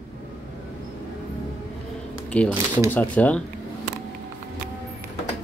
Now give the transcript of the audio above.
Oke, langsung saja.